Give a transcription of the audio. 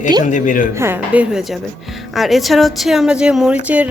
এখান দিয়ে বের হবে। হ্যাঁ, বের হয়ে যাবে। আর এছাড়া হচ্ছে আমরা যে মরিচের